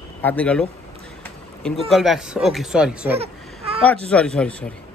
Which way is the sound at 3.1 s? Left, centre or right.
Centre.